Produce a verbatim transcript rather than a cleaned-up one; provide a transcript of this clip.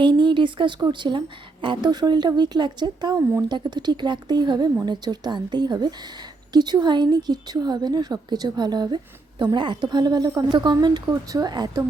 এই নিয়েই ডিসকাস করছিলাম। এত শরীরটা উইক লাগছে, তাও মনটাকে তো ঠিক রাখতেই হবে, মনের জোর তো আনতেই হবে। কিছু হয়নি, কিচ্ছু হবে না, সব কিছু ভালো হবে। তোমরা এত ভালো ভালো কমেন্ট কমেন্ট করছো, এত।